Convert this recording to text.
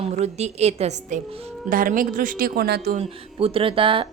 समृद्धी येत असते. धार्मिक दृष्टिकोनातून पुत्रदा.